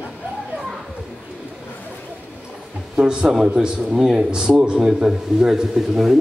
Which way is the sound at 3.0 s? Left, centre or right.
Right.